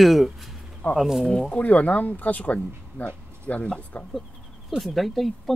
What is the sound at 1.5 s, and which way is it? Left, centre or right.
Speech, left.